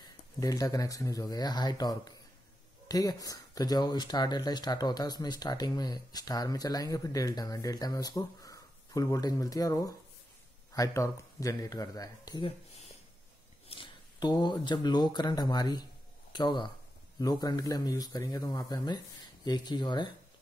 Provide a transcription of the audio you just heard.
Delta connection use हो गया या हाई टॉर्क, ठीक है। तो जो star delta starter होता है उसमें स्टार्टिंग में स्टार में चलाएंगे, फिर डेल्टा में उसको फुल वोल्टेज मिलती है और वो high torque generate करता है, ठीक है। तो जब लो करंट हमारी क्या होगा, लो करंट के लिए हम यूज करेंगे तो वहां पे हमें एक चीज और है।